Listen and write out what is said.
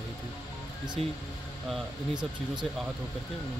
रही थी। इन्हीं सब चीज़ों से आहत होकर के उन्होंने।